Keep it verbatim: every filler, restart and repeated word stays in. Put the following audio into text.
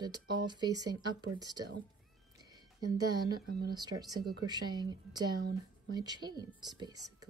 It's all facing upward still. And then I'm gonna start single crocheting down my chains, basically.